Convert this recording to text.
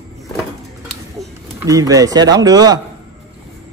Đi về xe đón đưa.